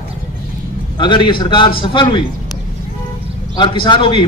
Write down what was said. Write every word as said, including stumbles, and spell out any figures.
अगर ये सरकार सफल हुई और किसानों की।